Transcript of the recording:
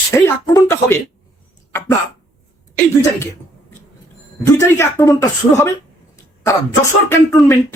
সেই আক্রমণটা হবে আপনার এই 2 তারিখে। 2 তারিখে আক্রমণটা শুরু হবে। তারা যশোর ক্যান্টনমেন্ট।